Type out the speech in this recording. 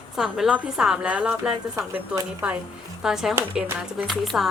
สั่งเป็นรอบที่ 3 แล้วรอบแรกจะสั่งเป็นตัวนี้ไป ตอนใช้ 6N นะจะเป็นสีใส